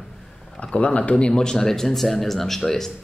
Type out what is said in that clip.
Ako vama to nije moćna rečenica, ja ne znam što jest.